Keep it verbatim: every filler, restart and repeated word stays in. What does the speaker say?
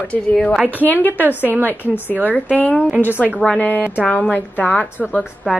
What to do. I can get those same like concealer things and just like run it down like that so it looks better.